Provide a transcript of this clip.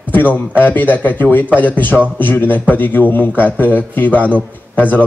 Finom ebédeket, jó étvágyat, és a zsűrinek pedig jó munkát kívánok ezzel a.